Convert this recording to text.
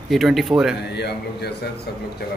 ये 24 है। ये हम लोग जैसा सब लोग चला।